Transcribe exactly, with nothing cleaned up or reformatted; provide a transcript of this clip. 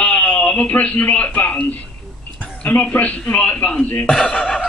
Oh, am I pressing the right buttons? Am I pressing the right buttons here?